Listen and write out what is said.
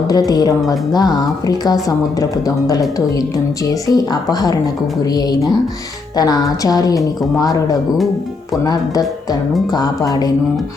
తీరం వద్ద ఆఫ్రికా సముద్రపు దొంగలతో యుద్ధం చేసి అపహరణకు గురి అయిన తన ఆచార్యుని కుమారుడగు పునర్దత్తను కాపాడెను.